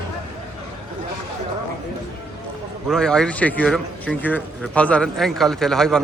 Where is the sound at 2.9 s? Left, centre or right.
Centre.